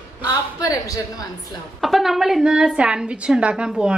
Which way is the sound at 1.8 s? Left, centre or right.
Centre.